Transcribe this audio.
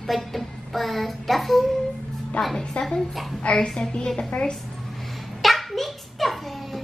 But the stuffing? Doc McStuffins? Yeah. Or Sophia the first? Doc McStuffins.